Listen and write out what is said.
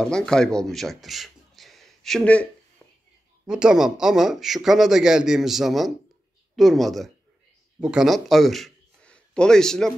Kaybolmayacaktır. Şimdi bu tamam ama şu kanada geldiğimiz zaman durmadı. Bu kanat ağır. Dolayısıyla